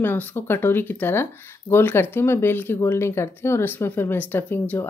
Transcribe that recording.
मैं उसको कटोरी की तरह गोल करती हूँ, मैं बेल की गोल नहीं करती हूँ। और उसमें फिर मैं स्टफिंग जो